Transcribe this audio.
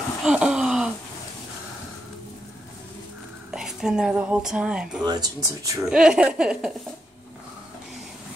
They've been there the whole time. The legends are true.